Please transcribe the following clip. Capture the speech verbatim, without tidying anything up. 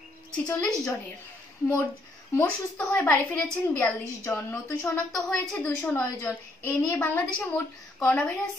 ছিচল্লিশ জনের। মোট মোট সুস্থ হয়ে বাড়ি ফিরেছেন বিয়াল্লিশ জন। নতুন শনাক্ত হয়েছে দুইশো নয় জন। এ নিয়ে বাংলাদেশে মোট করোনা ভাইরাস।